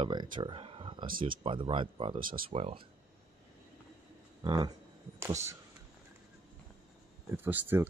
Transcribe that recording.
Elevator, as used by the Wright brothers as well. It was still